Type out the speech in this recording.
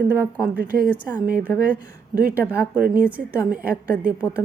কিন্তু আমার কমপ্লিট হয়ে গেছে। আমি এইভাবে দুইটা ভাগ করে নিয়েছি। তো আমি একটা দিয়ে প্রথমে।